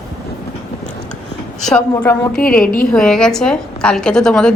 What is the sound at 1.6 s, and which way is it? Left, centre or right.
Speech, centre.